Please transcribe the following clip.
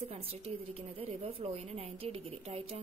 Construct ചെയ്തിരിക്കുന്നത് river ഫ്ലോയിന് 90 degree right.